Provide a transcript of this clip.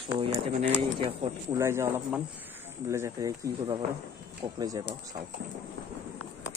চ' ইয়াতে মানে এতিয়া ক'ত ওলাই যাওঁ অলপমান, ওলাই যাই পেলাই কি কৰিব পাৰোঁ, ক'ক লৈ যাই পাওঁ চাওঁ।